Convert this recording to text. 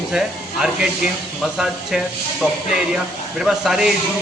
है, arcade games, massage chair, soft play area. मेरे पास सारे एज ग्रुप।